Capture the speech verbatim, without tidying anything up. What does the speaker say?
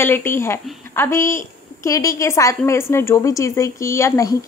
Reality है। अभी KD के साथ में इसने जो भी चीज़ें की या नहीं।